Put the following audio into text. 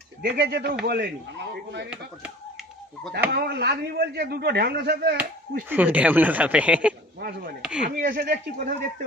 দেখেছে তো বলেনি। তারপর আমাকে লাদনি বলছে দুটো ঢ্যামনা সাপে কুস্তি। ঢ্যামনা সাপে। মাছ বলে। আমি এসে দেখছি কোথাও দেখতে।